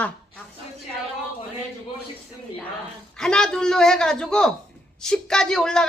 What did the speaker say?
박수치라고 권해주고 싶습니다. 하나 둘로 해가지고 10까지 올라가.